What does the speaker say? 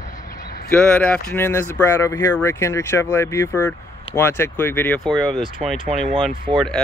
Good afternoon, this is Brad over here at Rick Hendrick Chevrolet Buford. Want to take a quick video for you over this 2021 Ford.